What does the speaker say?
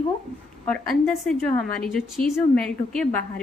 हो और अंदर से जो हमारी जो चीज़ है वो मेल्ट होके बाहर।